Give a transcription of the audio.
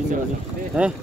He?